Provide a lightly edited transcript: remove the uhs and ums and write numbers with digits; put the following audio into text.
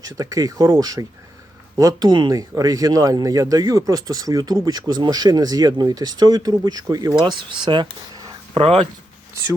Такий хороший латунний, оригінальний я даю. Ви просто свою трубочку з машини з'єднуєте з цією трубочкою, і у вас все працює.